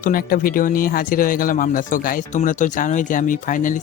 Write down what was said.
নতুন একটা ভিডিও নিয়ে হাজির হয়ে গেলাম আমরা। সো গাইস, তোমরা তো জানোই যে আমি ফাইনালি